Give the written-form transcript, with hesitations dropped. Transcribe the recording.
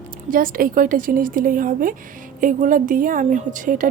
Just এই কয়টা জিনিস দিলেই হবে। এগুলো দিয়ে আমি হচ্ছে এটা।